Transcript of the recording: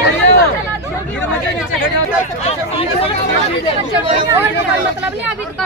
मतलब नहीं अभी।